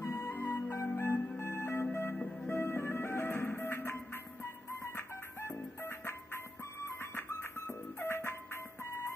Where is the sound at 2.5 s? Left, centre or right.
Left.